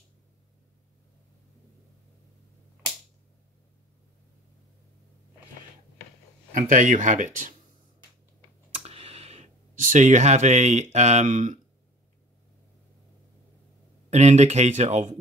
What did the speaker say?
And there you have it. So you have an indicator of